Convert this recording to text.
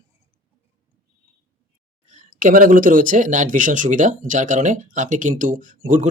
ক্যামেরাগুলোতে রয়েছে night vision সুবিধা, যার কারণে আপনি কিন্তু ঘুটঘুটে।